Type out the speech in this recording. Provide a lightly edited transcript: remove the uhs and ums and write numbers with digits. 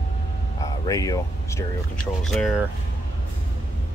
Radio, stereo controls there.